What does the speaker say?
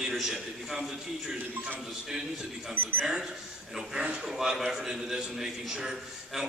Leadership. It becomes the teachers, it becomes the students, it becomes the parents. I know parents put a lot of effort into this and making sure, and a